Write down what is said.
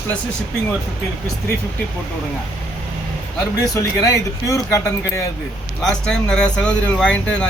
Plus shipping ஒரு 50 rupees, 350 போட்டு விடுங்க. மறுபடியும் சொல்லிக்கிறேன், இது பியூர் காட்டன் கிடையாது. லாஸ்ட் டைம் நிறையா சகோதரிகள் வாங்கிட்டு நான்.